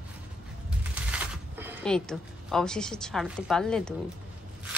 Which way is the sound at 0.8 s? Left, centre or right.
Centre.